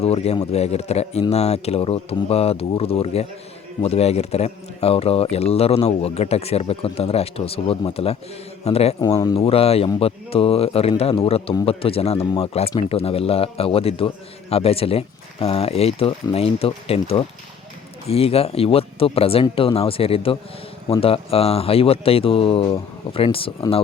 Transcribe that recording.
ಊರಿಗೆ ಮದುವೆ ಆಗಿರ್ತಾರೆ. ಇನ್ನು ಕೆಲವರು ತುಂಬ ದೂರ ದೂರಿಗೆ ಮದುವೆ ಆಗಿರ್ತಾರೆ. ಅವರು ಎಲ್ಲರೂ ನಾವು ಒಗ್ಗಟ್ಟಾಗಿ ಸೇರಬೇಕು ಅಂತಂದರೆ ಅಷ್ಟು ಸುಲಭದ ಮಾತಲ್ಲ. ಅಂದರೆ 180ರಿಂದ 190 ಜನ ನಮ್ಮ ಕ್ಲಾಸ್ಮೇಟು ನಾವೆಲ್ಲ ಓದಿದ್ದು ಆ ಬ್ಯಾಚಲ್ಲಿ, eighth, ninth, tenth. ಈಗ ಇವತ್ತು ಪ್ರೆಸೆಂಟು ನಾವು ಸೇರಿದ್ದು ಒಂದು 55 ಫ್ರೆಂಡ್ಸ್ ನಾವು.